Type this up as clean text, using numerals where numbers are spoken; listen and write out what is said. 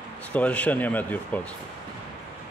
Stowarzyszenia Mediów Polskich.